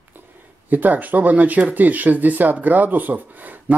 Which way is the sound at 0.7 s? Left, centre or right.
Right.